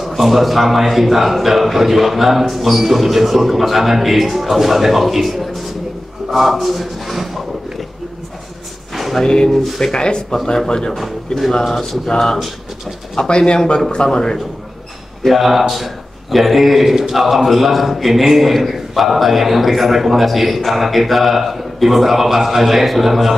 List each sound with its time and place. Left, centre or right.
0.0 s a man's voice: centre
9.1 s speech: centre
9.5 s speech: centre
9.9 s speech: left
11.0 s a man's voice: centre
12.1 s speech: centre
13.2 s speech: left
15.2 s a man's voice: centre